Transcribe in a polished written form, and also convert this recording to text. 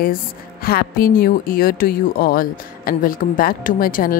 Happy New Year to you all and welcome back to my channel.